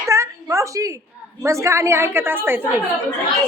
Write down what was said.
मावशी, मस्त गाणी ऐकत असताय तुम्ही.